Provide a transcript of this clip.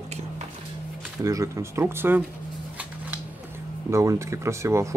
Лежит инструкция. Довольно-таки красиво оформлена.